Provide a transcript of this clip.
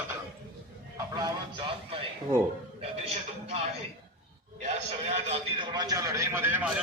आपला आवाज जात नाही. हो. अतिशय दुःख आहे. या सगळ्या जाती धर्माच्या लढाईमध्ये माझ्या.